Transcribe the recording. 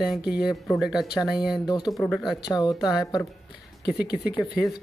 हैं कि ये प्रोडक्ट अच्छा नहीं है। दोस्तों प्रोडक्ट अच्छा होता है, पर किसी किसी के फेस।